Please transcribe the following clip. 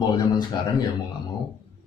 Zaman sekarang ya mau nggak mau.